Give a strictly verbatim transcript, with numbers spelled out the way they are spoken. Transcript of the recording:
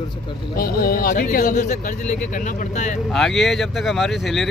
आगे क्या उधर से कर्ज लेके करना पड़ता है। आगे जब तक हमारी सैलरी।